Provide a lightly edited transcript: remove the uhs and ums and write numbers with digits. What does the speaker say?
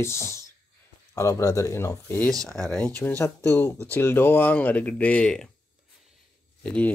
Kalau Brother Innovis airnya cuma satu, kecil doang, nggak ada gede. Jadi